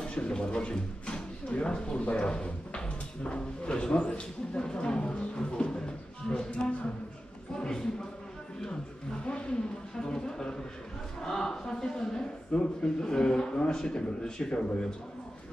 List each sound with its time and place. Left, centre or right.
0.0 s speech: left
8.6 s speech: left